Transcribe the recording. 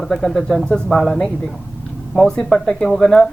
ಬರ್ತಕ್ಕಂಥ ಚಾನ್ಸಸ್ ಬಹಳನೇ ಇದೆ. ಮೌಸಿ ಪಟ್ಟಕ್ಕೆ ಹೋಗೋಣ.